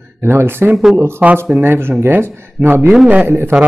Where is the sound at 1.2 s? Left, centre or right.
Right.